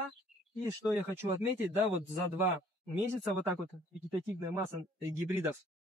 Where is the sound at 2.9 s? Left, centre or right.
Centre.